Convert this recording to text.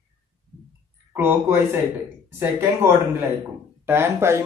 Clock vice ആയിട്ട് second ക്വാഡ്രന്റിലായിരിക്കും. Tan pi.